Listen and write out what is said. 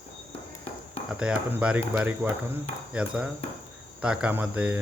आता हे आपण बारीक बारीक वाटून याचा ताकामध्ये.